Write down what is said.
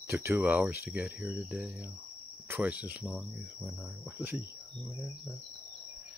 Took 2 hours to get here today, twice as long as when I was a young man.